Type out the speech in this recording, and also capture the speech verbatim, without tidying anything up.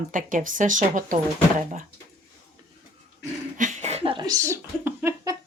Таке все, що готове треба. Хорошо.